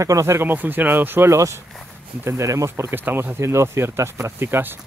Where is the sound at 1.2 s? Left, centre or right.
Right.